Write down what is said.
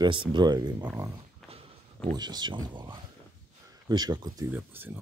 Brojevima, ono. Užas, John vola. Viš kako ti lijepo si.